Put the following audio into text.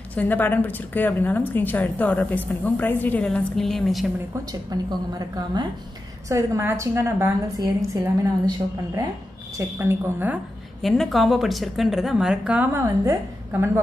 So இந்த pattern பிடிச்சிருக்கு அப்படின்னாலும் ஸ்க்ரீன்ஷாட் எடுத்து ஆர்டர் ப்ளேஸ் பண்ணிக்கோங்க. ப்ரைஸ் டீட்டெயில் எல்லாம் ஸ்க்ரீன்லேயே மென்ஷன் பண்ணியிருக்கோம், செக் பண்ணிக்கோங்க மறக்காமல். ஸோ இதுக்கு மேட்சிங்காக நான் பேங்கிள்ஸ், இயரிங்ஸ் எல்லாமே நான் வந்து ஷோ பண்ணுறேன், செக் பண்ணிக்கோங்க. என்ன காம்போ பிடிச்சிருக்குன்றதை மறக்காமல் வந்து கமெண்ட்.